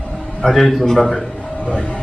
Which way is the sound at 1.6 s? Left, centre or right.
Left.